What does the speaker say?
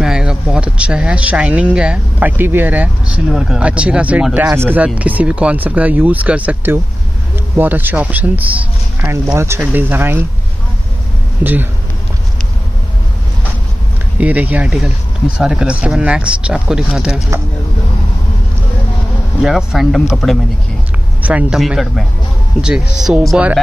आएगा, बहुत अच्छा है, शाइनिंग है, पार्टी वेयर है, सिल्वर कलर अच्छे खासे ड्रेस के साथ किसी भी कॉन्सेप्ट के साथ यूज़ कर सकते हो। बहुत अच्छे ऑप्शंस एंड बहुत अच्छा डिज़ाइन जी। ये देखिए आर्टिकल, ये सारे कलर। इसके बाद नेक्स्ट आपको दिखाते हैं। यह फैंटम कपड़े में देखिए, फैंटम में जी, सोबर।